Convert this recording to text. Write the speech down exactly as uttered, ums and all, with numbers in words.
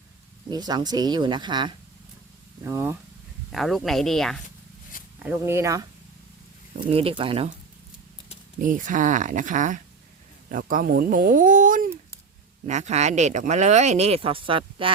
มีสองสีอยู่นะคะ เนาะเอาลูกไหนดีอ่ะ เอาลูกนี้เนาะ ลูกนี้ดีกว่าเนาะ นี่ค่ะนะคะ แล้วก็หมุนหมุน นะคะ เด็ดออกมาเลยนี่สดๆจ้า